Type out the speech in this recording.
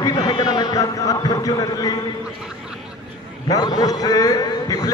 ᱛᱟᱦᱮᱸ ᱠᱟᱱᱟ, ᱢᱮᱱᱠᱷᱟᱱ ᱟᱱᱯᱷᱚᱨᱪᱩᱱᱮᱴᱞᱤ ᱵᱟᱨ ᱯᱳᱥᱴ ᱨᱮ।